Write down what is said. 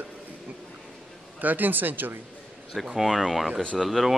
13th century. The corner one. Okay, so the little one.